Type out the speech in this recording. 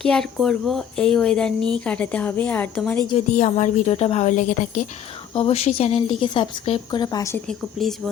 কি আর করব, এই ওয়েদার নিয়েই কাটাতে হবে। আর তোমাদের যদি আমার ভিডিওটা ভালো লেগে থাকে অবশ্যই চ্যানেলটিকে সাবস্ক্রাইব করে পাশে থেকো প্লিজ।